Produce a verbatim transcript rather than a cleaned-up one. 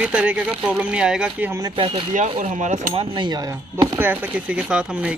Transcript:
तरीके का प्रॉब्लम नहीं आएगा कि हमने पैसा दिया और हमारा सामान नहीं आया। दोस्तों ऐसा किसी के साथ हम नहीं।